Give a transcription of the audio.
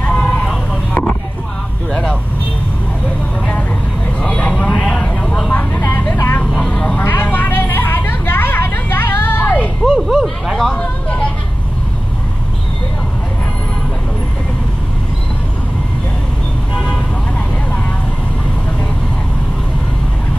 Chú rể đâu? Đứa nào? Ai qua đây nè, hai đứa gái, hai đứa gái ơi. Lại con.